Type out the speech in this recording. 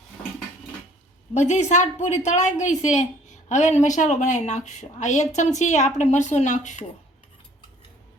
બધી સાટ પૂરી તળાઈ ગઈ છે. હવે મસાલો બનાવી નાખશું. આ એક ચમચી આપણે મરચું નાખશું.